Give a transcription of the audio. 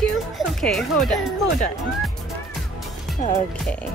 You. Okay, hold on, hold on. Okay.